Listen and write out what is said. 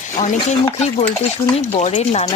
অনেকের মুখেই বলতে শুনি বরের নানা।